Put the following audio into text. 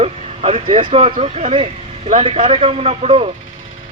అది చేసుకోవచ్చు. కానీ ఇలాంటి కార్యక్రమం ఉన్నప్పుడు.